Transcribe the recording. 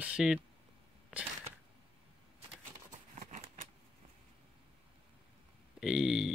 Seat. Hey.